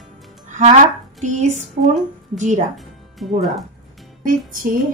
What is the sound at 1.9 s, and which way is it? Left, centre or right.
Speech, right.